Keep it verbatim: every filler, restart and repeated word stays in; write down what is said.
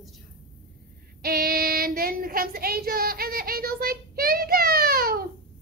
And then comes the angel, and the angel's like, here you go.